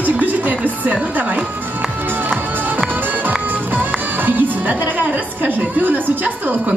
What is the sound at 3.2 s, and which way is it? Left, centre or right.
Music, right.